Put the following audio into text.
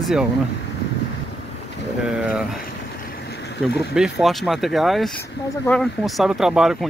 Ocasião, né? Tem um grupo bem forte de materiais, mas agora, como sabe, eu trabalho com